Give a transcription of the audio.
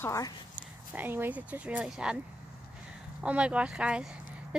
Car. But anyways, it's just really sad. Oh my gosh, guys.